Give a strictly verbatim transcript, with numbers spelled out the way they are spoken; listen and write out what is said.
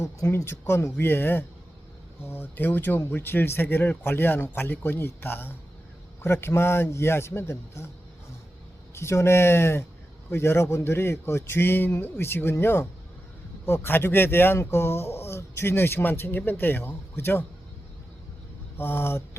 국민 주권 위에 어, 대우주 물질 세계를 관리하는 관리권이 있다. 그렇게만 이해하시면 됩니다. 어, 기존에 그 여러분들이 그 주인 의식은요, 그 가족에 대한 그 주인 의식만 챙기면 돼요. 그죠? 어,